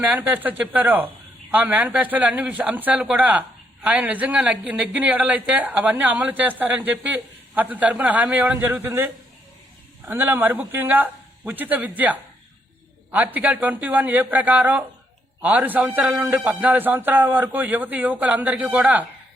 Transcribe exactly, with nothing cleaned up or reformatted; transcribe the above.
Manifesto చెప్పారో ఆ మేనిఫెస్టోలో అన్ని విష అంశాలు కూడా ఆయన నిజంగా నగ్గి నెగ్గిన ఎడలైతే అవన్నీ అమలు చేస్తారని చెప్పి అతని తరపున హామీ ఇవ్వడం జరుగుతుంది. అందులో మరి ముఖ్యంగా ఉచిత విద్య, article twenty one ఏ ప్రకారం ఆరు సంవత్సరాల నుండి పద్నాలుగు సంవత్సరాల వరకు యువతి యువకులందరికీ కూడా.